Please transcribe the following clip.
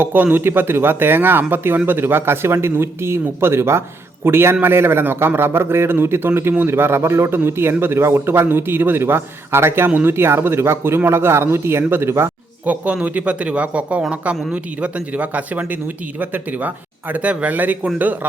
Cocoa 110 രൂപ, തേങ്ങ 59 രൂപ, കശുവണ്ടി 130 രൂപ. കുടിയാൻമലയിലെ വില നോക്കാം. റബ്ബർ ഗ്രേഡ് 193 രൂപ, റബ്ബർ ലോട്ട് 180 രൂപ, ഒട്ടുപാൽ 120 രൂപ, അടയ്ക്ക 360 രൂപ, കുരുമുളക് 680 രൂപ, കൊക്കോ 110 രൂപ, കൊക്കോ ഉണക്ക 325 രൂപ, കശുവണ്ടി 128 രൂപ. അടുത്ത വെള്ളരിക്കുണ്ട്.